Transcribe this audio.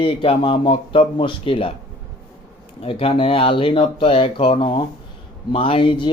ইকামা মক্তব মুশকিলা। এখানে আলহিন অর্থ এখনো, মাইজি।